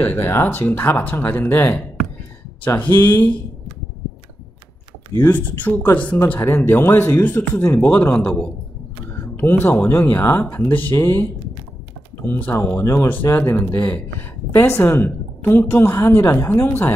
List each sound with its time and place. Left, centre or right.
0.0 s a woman's voice: left
5.2 s a woman's voice: left
9.1 s a woman's voice: left
12.3 s a woman's voice: left
12.8 s speech: left
13.4 s a woman's voice: left